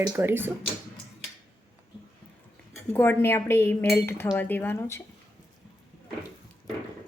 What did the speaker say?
Add કરીશું. ગોળને આપણે melt થવા દેવાનો છે.